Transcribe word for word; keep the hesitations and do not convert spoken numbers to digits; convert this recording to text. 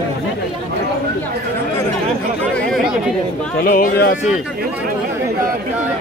चलो हो गया आसिफ।